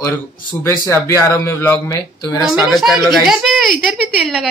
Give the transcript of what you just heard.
और सुबह से अभी आ रहा हूँ मैं व्लॉग में, तो मेरा स्वागत कर लो गाइस। इधर भी तेल लगा।